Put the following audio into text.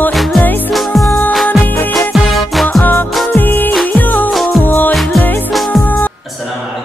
Asalaamu.